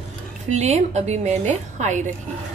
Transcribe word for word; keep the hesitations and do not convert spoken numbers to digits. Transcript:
Flame अभी मैंने high रखी।